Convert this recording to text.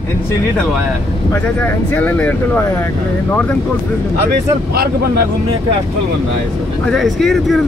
NCL ही डलवाया है। अच्छा, NCL ने डलवाया है, northern coal field. अब ये सर पार्क बन रहा है, घूमने का स्थल बन रहा है सर। अच्छा, इसके इर्द गिर्द।